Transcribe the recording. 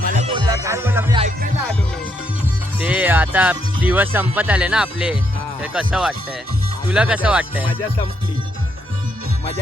काय बोलला? मी ऐकायला आलो. ते आता दिवस संपत आले ना आपले, तर कसं वाटतंय तुला? कसं वाटतंय? मजा संपली. मजा.